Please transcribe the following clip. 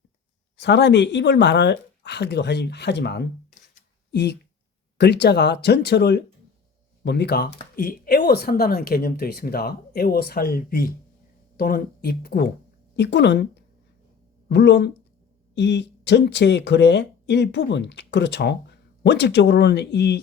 사람의 입을 말하기도 하지만 이 글자가 전체를 뭡니까? 이 에워산다는 개념도 있습니다. 에워살위 또는 입구. 입구는 물론 이 전체 글의 일부분, 그렇죠. 원칙적으로는 이